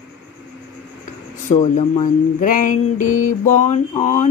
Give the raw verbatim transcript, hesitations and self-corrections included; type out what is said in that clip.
Solomon Grundy born on.